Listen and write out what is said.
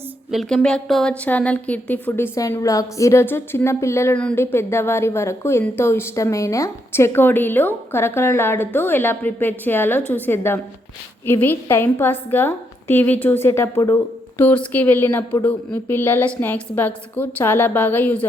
Welcome back to our channel Keerthi foodies and vlogs. ఈరోజు చిన్న పిల్లల నుండి పెద్దవారి వరకు ఎంతో ఇష్టమైన చెకోడీలు కరకరలాడుతూ ఎలా ప్రిపేర్ చేయాలో చూసేద్దాం. ఇవి టైంపాస్గా టీవీ చూసేటప్పుడు, టూర్స్కి వెళ్ళినప్పుడు మీ పిల్లల స్నాక్స్ బాక్స్కు చాలా బాగా యూజ్.